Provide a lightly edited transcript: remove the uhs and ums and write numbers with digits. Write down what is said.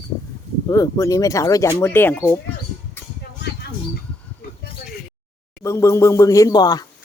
เออ พวกนี้แม่เฒ่าเราย่านมดแดงขบ เบิ่ง เบิ่ง เบิ่ง เบิ่ง เห็นบ่